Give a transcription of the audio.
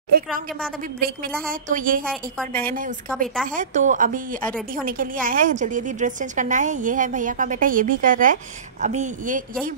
एक राउंड के बाद अभी ब्रेक मिला है, तो ये है एक और बहन है, उसका बेटा है, तो अभी रेडी होने के लिए आया है, जल्दी जल्दी ड्रेस चेंज करना है। ये है भैया का बेटा, ये भी कर रहा है अभी, ये यही।